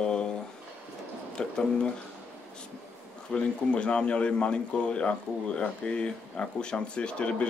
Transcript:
Tak tam chvilinku možná měli malinko nějakou šanci, ještě kdyby.